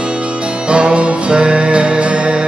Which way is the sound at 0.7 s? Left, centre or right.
Right.